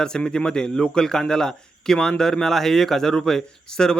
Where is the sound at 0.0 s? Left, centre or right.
Centre.